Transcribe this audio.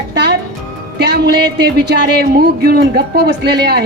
शकतात. त्यामुळे ते बिचारे मूग गिळून गप्प बसलेले आहेत.